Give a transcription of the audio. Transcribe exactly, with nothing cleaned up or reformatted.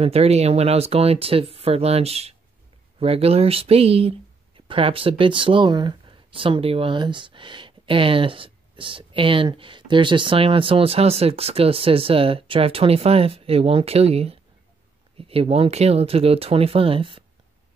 thirty, and when I was going to for lunch, regular speed, perhaps a bit slower, somebody was, and and there's a sign on someone's house that says, uh, drive twenty-five, it won't kill you. It won't kill to go twenty-five.